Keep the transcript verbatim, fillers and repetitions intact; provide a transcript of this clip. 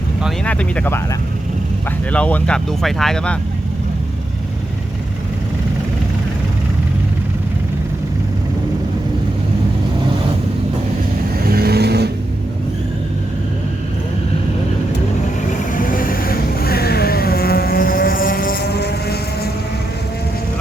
ตอนนี้น่าจะมีแต่กระบะแล้วไปเดี๋ยวเราวนกลับดูไฟท้ายกันบ้าง